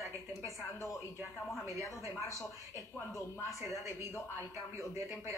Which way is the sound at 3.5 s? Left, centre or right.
Left.